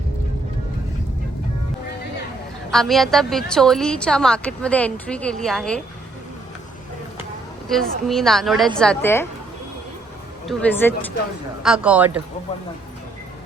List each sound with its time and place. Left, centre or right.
2.7 s a woman's voice: centre
7.7 s a woman's voice: centre
10.4 s a woman's voice: centre